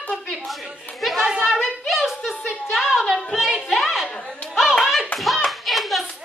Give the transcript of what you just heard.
The victory because I refuse to sit down and play dead. Oh, I talk in the